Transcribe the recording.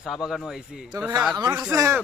চা বাগানও আইছি। তবে আমার কাছে।